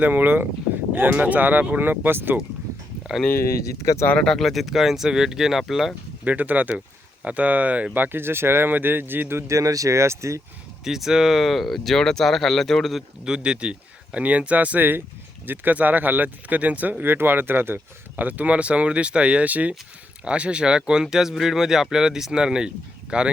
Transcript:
असल्यामुळं यांना चारा पूर्ण पचतो आणि जितका चारा टाकला तितका यांचं वेट गेन आपल्याला भेटत राहतं. आता बाकीच्या शेळ्यामध्ये जी दूध देणारी शेळी असती तिचं जेवढा चारा खाल्ला तेवढं दूध दूध देते आणि यांचं असं आहे, जितका चारा खाल्ला तितकं त्यांचं वेट वाढत राहतं. आता तुम्हाला समोर दिसत आहे, अशा शेळ्या कोणत्याच ब्रीडमध्ये आपल्याला दिसणार नाही, कारण.